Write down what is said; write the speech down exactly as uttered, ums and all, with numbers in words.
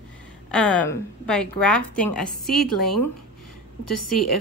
Um, by grafting a seedling to see if